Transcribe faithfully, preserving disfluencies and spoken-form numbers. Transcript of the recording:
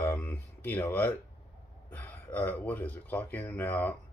Um, you know, I, uh, what is it? Clock in and out.